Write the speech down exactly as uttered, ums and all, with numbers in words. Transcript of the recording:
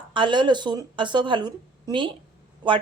आलं लसूण असं घालून मी. वाट.